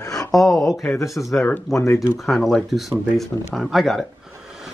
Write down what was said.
Oh, okay. This is their when they do kind of like do some basement time. I got it.